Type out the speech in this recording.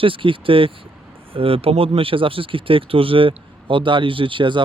Pomódlmy się za wszystkich tych, którzy oddali życie za